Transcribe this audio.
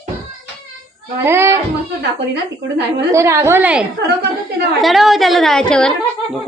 मस्त दाखवली ना तिकडून आहे म्हणून. तो रागवलाय. खरोखर त्याला वाटलं. चढव त्याला झाडाच्यावर.